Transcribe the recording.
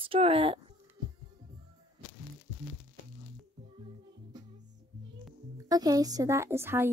Store it. Okay, so that is how you